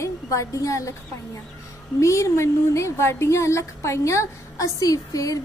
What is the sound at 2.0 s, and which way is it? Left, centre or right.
A woman's voice, left.